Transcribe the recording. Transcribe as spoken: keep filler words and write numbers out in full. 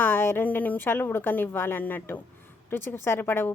రెండు నిమిషాలు ఉడకనివ్వాలి అన్నట్టు. రుచికి సరిపడా.